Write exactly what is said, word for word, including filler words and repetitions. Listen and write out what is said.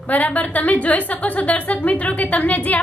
બરાબર, તમે જોઈ શકો છો દર્શક મિત્રો કે તમને જે.